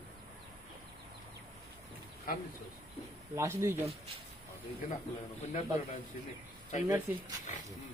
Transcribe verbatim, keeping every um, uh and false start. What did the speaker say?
লাশ দুইজন। কন্যার।